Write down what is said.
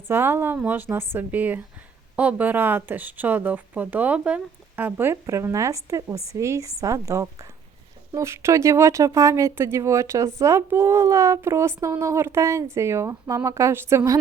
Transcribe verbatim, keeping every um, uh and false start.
Зала можна собі обирати, що до вподоби, аби привнести у свій садок. Ну, що дівоча пам'ять, то дівоча. Забула про основну гортензію. Мама каже, що це в мене.